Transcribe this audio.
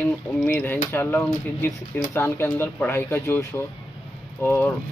उम्मीद है इंशाअल्लाह उनके, जिस इंसान के अंदर पढ़ाई का जोश हो और।